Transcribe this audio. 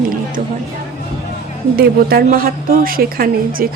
মিলিত হয়। দেবতার মাহাত্ম্য সেখানে।